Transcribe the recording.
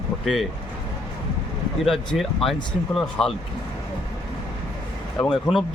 ঘটে, এ রাজ্যে আইন শৃঙ্খলার হাল কী? এবং এখন অবধি।